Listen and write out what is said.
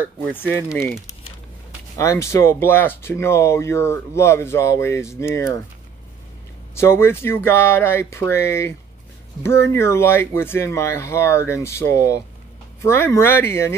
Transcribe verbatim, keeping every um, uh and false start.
Within me. I'm so blessed to know your love is always near. So with you, God, I pray, burn your light within my heart and soul, for I'm ready and